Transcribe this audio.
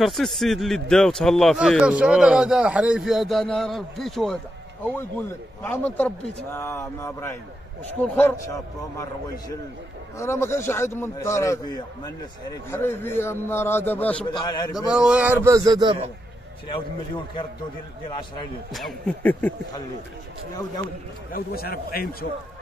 فكرتي السيد اللي دا وتهلا فيه. لا كانش هذا حريفي، هذا أنا ربيته، هذا هو يقول لك مع من تربيتي؟ مع إبراهيم. وشكون آخر؟ شابو مع الرويجل. أنا ما كانش حيد من الدار هذا. حريفيه، ما الناس حريفيه. حريفيه، اما راه دابا اش بقى؟ دابا هو عربازه دابا. شي عاود مليون كيردوا ديال 10000. عاود خليه عاود عاود عاود واش عرف قيمته.